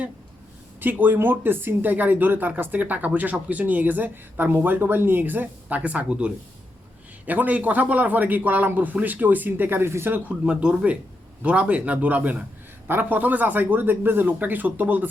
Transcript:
ঠিক ওই মুহূর্তে ছিনতাইকারী ধরে তার কাছ থেকে টাকা পয়সা সব কিছু নিয়ে গেছে, তার মোবাইল টোবাইল নিয়ে গেছে, তাকে চাকু ধরে। এখন এই কথা বলার পরে কি কুয়ালালামপুর পুলিশকে ওই ছিনতাইকারীর পিছনে ধরবে, ধরাবে না দৌড়াবে না? তারা প্রথমে যাচাই করে দেখবে যে লোকটা কি সত্য বলতেছে।